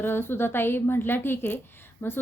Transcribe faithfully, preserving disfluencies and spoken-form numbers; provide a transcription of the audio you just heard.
तर सुधाताई म्हटल्या ठीक आहे. मग.